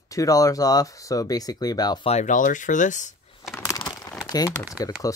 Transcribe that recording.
$2 off, so basically about $5 for this. Okay, let's get a closer.